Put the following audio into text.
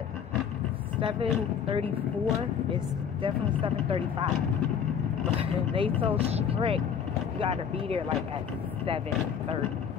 7:34. It's definitely 7:35. They so strict. You got to be there like at 7:30.